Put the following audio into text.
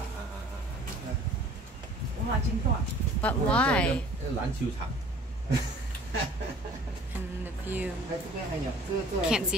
But why? 篮球场。 And the view. Can't see.